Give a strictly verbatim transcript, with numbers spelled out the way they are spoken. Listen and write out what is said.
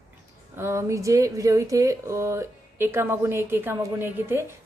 मी जे video इथे एकामागून एक एकामागून एक इथे.